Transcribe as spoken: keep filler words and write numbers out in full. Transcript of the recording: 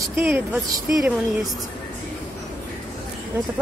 Четыре, двадцать четыре вон есть. Это.